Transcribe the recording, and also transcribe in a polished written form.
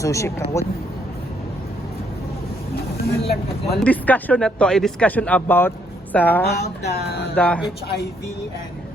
Sushi ka. Wag. Discussion na to ay discussion about sa About the HIV and